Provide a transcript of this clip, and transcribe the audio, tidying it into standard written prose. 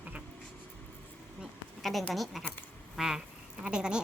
นะครับ นี่แล้วก็ดึงตัวนี้นะครับ มาแล้วก็ดึงตัวนี้